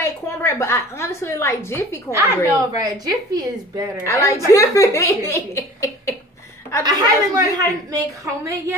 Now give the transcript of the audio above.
Cornbread, but I honestly like Jiffy cornbread. I know, right? Jiffy is better. I like Jiffy. I haven't learned how to make homemade yet.